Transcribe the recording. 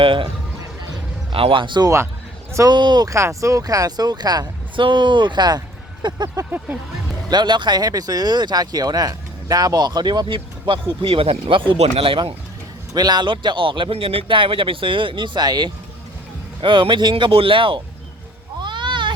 เอาว่ะสู้ว่ะ สู้ค่ะ สู้ค่ะ สู้ค่ะ สู้ค่ะ แล้วใครให้ไปซื้อชาเขียวน่ะ ดาบอกเขาดิว่าพี่ว่าครูพี่ว่าท่านว่าครูบ่นอะไรบ้าง เวลารถจะออกแล้วเพิ่งจะนึกได้ว่าจะไปซื้อนิสัย เออ ไม่ทิ้งก็บุญแล้ว โอ้